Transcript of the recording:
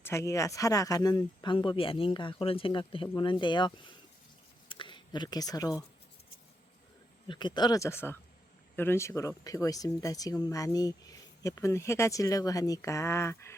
자기가 살아가는 방법이 아닌가 그런 생각도 해보는데요. 이렇게 서로 이렇게 떨어져서 이런 식으로 피고 있습니다. 지금 많이 예쁜 해가 지려고 하니까.